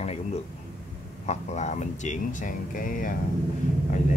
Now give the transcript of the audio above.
Này cũng được, hoặc là mình chuyển sang cái.